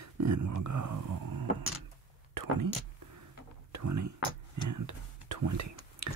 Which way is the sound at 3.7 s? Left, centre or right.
Right.